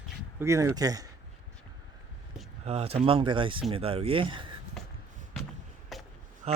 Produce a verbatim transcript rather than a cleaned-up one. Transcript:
여기는 이렇게 아, 전망대가 있습니다. 여기.